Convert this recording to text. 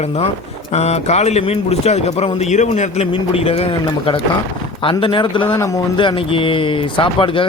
கிடந்தோம். காலையில் மீன் பிடிச்சிட்டு அதுக்கப்புறம் வந்து இரவு நேரத்தில் மீன் பிடிக்கிறதுக்காக நம்ம கிடக்கோம். அந்த நேரத்தில் தான் நம்ம வந்து அன்றைக்கி சாப்பாடுக்காக.